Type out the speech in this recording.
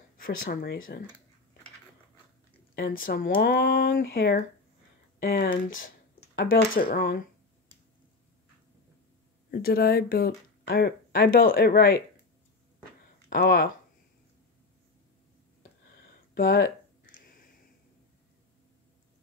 for some reason. And some long hair. And I built it wrong. Did I build? I built it right. Oh wow. But